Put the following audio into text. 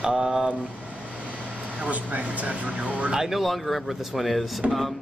I wasn't paying attention when you ordered. I no longer remember what this one is.